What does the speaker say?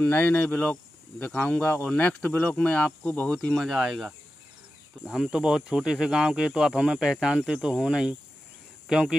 नए नए ब्लॉग दिखाऊंगा और नेक्स्ट ब्लॉग में आपको बहुत ही मज़ा आएगा। तो हम तो बहुत छोटे से गांव के, तो आप हमें पहचानते तो हो नहीं, क्योंकि।